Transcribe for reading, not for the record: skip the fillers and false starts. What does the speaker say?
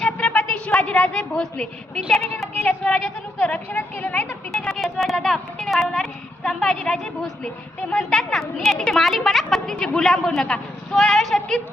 छत्रपती शिवाजीराजे भोसले. पित्याने निर्माण केलेल्या स्वराज्याचं नुसतं रक्षणच केलं नाही, तर पित्याने केलेल्या स्वराज्याला 10 पटीने वाढवणारे संभाजीराजे भोसले. ते म्हणतात ना, नियतीचे मालिक बना, पत्नीचे गुलाम बनू नका. 16व्या शतकी.